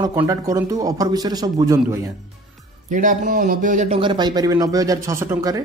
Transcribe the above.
Contact କରନ୍ତୁ, offer ବିଷୟରେ ସବୁ ବୁଝନ୍ତୁ ଆଜ୍ଞା। ଏଇଟା ଆପଣ 90,000 ଟଙ୍କାରେ ପାଇପାରିବେ, 90,600 ଟଙ୍କାରେ।